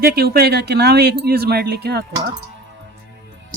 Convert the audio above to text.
ಇದಕ್ಕೆ ಉಪಯೋಗಕ್ಕೆ ನಾವೇ ಯೂಸ್ ಮಾಡಲಿಕ್ಕೆ ಹಾಕುವ.